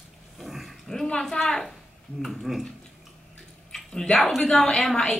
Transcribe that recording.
You want tired? Mm-hmm. That will be gone and my